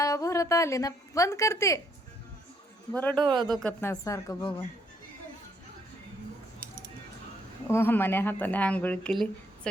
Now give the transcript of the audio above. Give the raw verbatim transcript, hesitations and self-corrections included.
भरत आली ना, बंद करते. बरं डोळं दुखत नाही सारखं बघून. हो, मने हाताने आंघोळ केली.